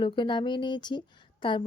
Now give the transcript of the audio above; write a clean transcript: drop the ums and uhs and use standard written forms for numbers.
নামিয়ে নিয়েছি। তার।